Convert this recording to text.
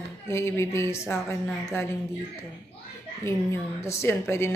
Yung ibibigay sa akin na galing dito. Yun yun. Tapos yun, pwede na.